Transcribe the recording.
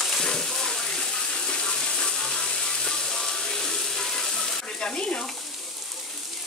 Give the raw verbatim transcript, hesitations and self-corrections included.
Por el camino.